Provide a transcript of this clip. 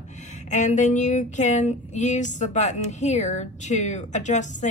And then you can use the button here to adjust